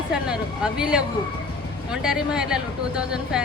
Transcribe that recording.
అన్నారు, అవి లేవు. ఒంటరి మహిళలు 2500.